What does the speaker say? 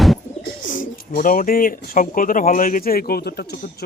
মোটামুটি সব কবুতরটা ভালো হয়ে গেছে। এই কবুতরটা চোখের।